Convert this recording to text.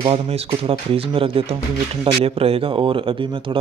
बाद में इसको थोड़ा फ्रिज में रख देता हूँ क्योंकि ठंडा लेप रहेगा। और अभी मैं थोड़ा।